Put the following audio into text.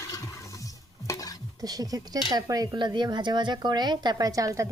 তো সেক্ষেত্রে তারপরে এগুলো দিয়ে ভাজা ভাজা করে তারপরে চালটা।